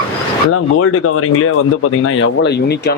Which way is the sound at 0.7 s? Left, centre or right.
Left.